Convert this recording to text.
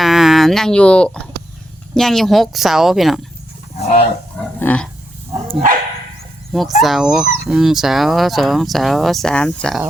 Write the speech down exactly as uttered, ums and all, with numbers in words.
อ่ายังอยู่ ยังอยู่หกเสาพี่น้อง อ่ะ หกเสาหนึ่งเสาสองเสาสามเสา